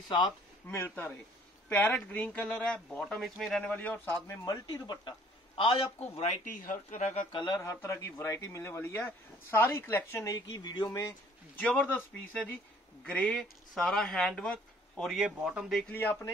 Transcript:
साथ मिलता रहे। Parrot green colour है, बॉटम इसमें रहने वाली है और साथ में मल्टी दुपट्टा। आज आपको वैरायटी, हर तरह का कलर, हर तरह की वैरायटी मिलने वाली है। सारी कलेक्शन एक ही वीडियो में। जबरदस्त पीस है जी, ग्रे सारा हैंडवर्क और ये बॉटम देख लिया आपने।